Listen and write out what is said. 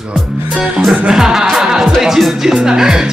所以其实。